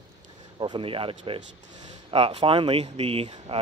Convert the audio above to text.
or from the attic space. Finally, the